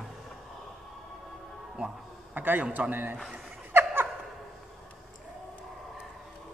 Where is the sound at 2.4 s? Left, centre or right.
Right.